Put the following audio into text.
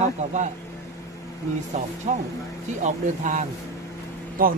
ท่ากับว่า มีสองช่องที่ออกเดินทาง ก่อน